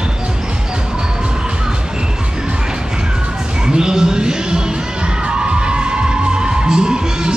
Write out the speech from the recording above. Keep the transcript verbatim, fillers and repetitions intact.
Vous allez bien? Vous avez